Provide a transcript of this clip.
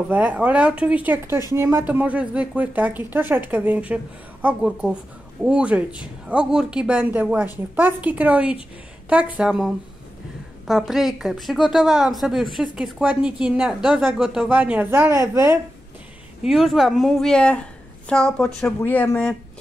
Ale oczywiście jak ktoś nie ma, to może zwykłych takich troszeczkę większych ogórków użyć. Ogórki będę właśnie w paski kroić, tak samo paprykę. Przygotowałam sobie już wszystkie składniki do zagotowania zalewy. Już Wam mówię, co potrzebujemy.